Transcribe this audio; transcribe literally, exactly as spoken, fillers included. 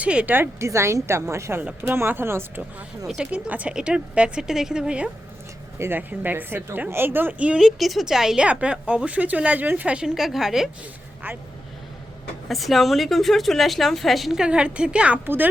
এটার ডিজাইনটা মাশাআল্লাহ পুরো মাথা নষ্ট। এটা কিন্তু, আচ্ছা, এটার ব্যাক সাইডটা দেখি তো ভাইয়া। এই দেখেন ব্যাক সাইডটা একদম ইউনিক। কিছু চাইলে আপনারা অবশ্যই চলে আসবেন ফ্যাশন কা ঘরে। আর আসসালামু আলাইকুম স্যার, চলে আসলাম ফ্যাশন কা ঘর থেকে। আপুদের।